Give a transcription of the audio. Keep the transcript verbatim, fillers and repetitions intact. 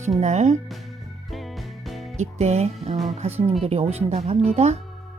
날 이때 어, 가수님들이 오신다고 합니다.